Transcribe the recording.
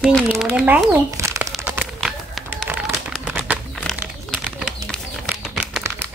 Chia nhiều đem bán luôn.